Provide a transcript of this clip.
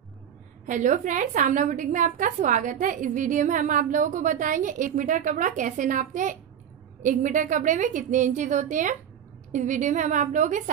Hello friends, Amna boutique में आपका स्वागत है। इस वीडियो में हम आप लोगों को बताएंगे 1 मीटर कपड़ा कैसे नापते हैं, 1 मीटर कपड़े में कितने इंचेस होते हैं। इस वीडियो में हम आप लोगों के